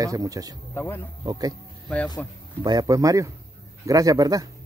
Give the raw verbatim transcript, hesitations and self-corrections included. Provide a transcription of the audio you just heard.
Ese muchacho. Está bueno. Ok. Vaya pues. Vaya pues, Mario. Gracias, ¿verdad?